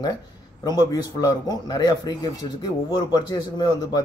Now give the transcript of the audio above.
ரொம்ப யூஸ்ஃபுல்லாக இருக்கும். நிறையா ஃப்ரீ கிஃப்ட்ஸ் இருக்குது. ஒவ்வொரு பர்ச்சேஸுக்குமே வந்து.